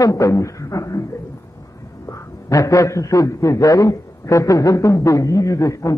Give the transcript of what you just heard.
Espontâneos. Até, se os senhores quiserem, representam um delírio da.